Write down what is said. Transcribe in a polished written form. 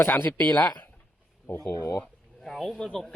30 ปีละ โอ้โห เก๋าประสบ